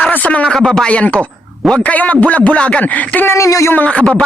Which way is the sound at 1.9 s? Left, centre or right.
Left.